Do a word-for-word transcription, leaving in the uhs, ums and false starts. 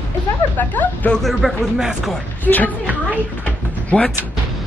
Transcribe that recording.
Is that Rebecca? That looks like Rebecca with a mask on. Should we go say hi? What?